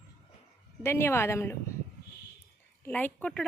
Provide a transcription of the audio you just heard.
ధన్యవాదములు. లైక్ కొట్టడం.